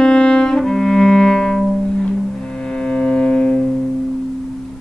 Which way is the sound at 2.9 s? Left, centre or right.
Left.